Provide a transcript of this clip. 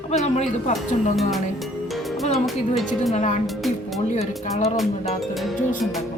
അപ്പോൾ നമ്മളിത് പറിച്ചുണ്ടോന്നതാണ്. അപ്പോൾ നമുക്കിത് വെച്ചിട്ട് നല്ല അടിപൊളി ഒരു കളറൊന്നും ഇടാത്തൊരു ജ്യൂസ് ഉണ്ടാക്കാം.